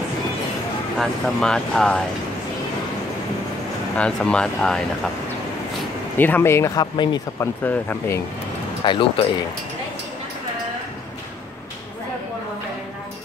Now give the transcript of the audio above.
ร้านสมาร์ทอาย ร้านสมาร์ทอายนะครับ นี่ทำเองนะครับ ไม่มีสปอนเซอร์ทำเองถ่ายรูปตัวเอง